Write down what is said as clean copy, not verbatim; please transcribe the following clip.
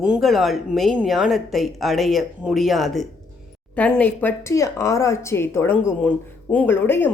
உங்களால் மெய்ஞானத்தை அடைய முடியாது. தன்னை பற்றிய ஆராய்ச்சியை தொடங்கும் முன் உங்களுடைய